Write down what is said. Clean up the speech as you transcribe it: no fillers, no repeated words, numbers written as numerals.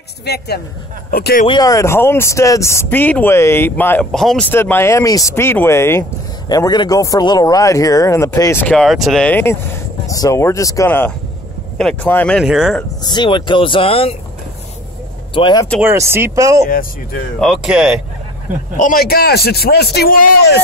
Next victim. Okay, we are at Homestead Speedway, Homestead Miami Speedway, and we're going to go for a little ride here in the pace car today. So we're just gonna climb in here, see what goes on. Do I have to wear a seatbelt? Yes, you do. Okay. Oh my gosh, it's Rusty Wallace!